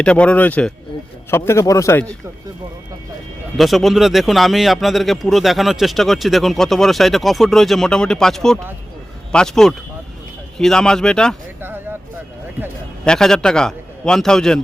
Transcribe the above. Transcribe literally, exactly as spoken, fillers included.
এটা বড় রয়েছে, সব থেকে বড় সাইজ। দর্শক বন্ধুরা দেখুন, আমি আপনাদেরকে পুরো দেখানোর চেষ্টা করছি। দেখুন কত বড় সাইজটা, ক ফুট রয়েছে? মোটামুটি পাঁচ ফুট, পাঁচ ফুট। কী দাম আসবে এটা? এক হাজার টাকা, ওয়ান থাউজেন্ড।